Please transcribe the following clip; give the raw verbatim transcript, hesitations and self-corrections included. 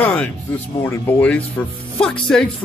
Times this morning, boys. For fuck's sakes.